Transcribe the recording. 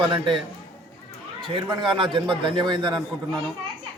చెప్పాలంటే చైర్మన్గా నా జన్మ ధన్యమైందని అనుకుంటున్నాను.